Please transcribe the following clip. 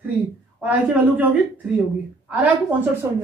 3, और आई की वैल्यू क्या होगी, 3 होगी। आ रहा है आपको कॉन्सेप्ट समझ में?